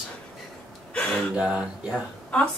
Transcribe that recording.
And yeah. Awesome.